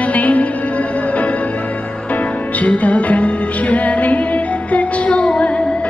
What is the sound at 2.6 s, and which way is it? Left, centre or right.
Music, left.